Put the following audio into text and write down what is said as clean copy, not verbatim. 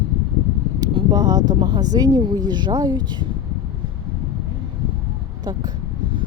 Багато магазинів виїжджають. Так.